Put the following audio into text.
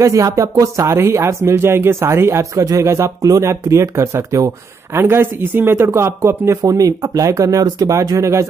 Guys यहाँ पे आपको सारे ही ऐप्स मिल जाएंगे, सारे ही ऐप्स का जो है गाइस आप clone app create कर सकते हो। एंड गाइस इसी मेथड को आपको अपने फोन में अप्लाई करना है और उसके बाद जो है ना गाइस।